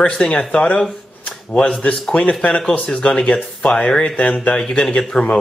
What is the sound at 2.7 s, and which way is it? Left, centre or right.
Speech, left.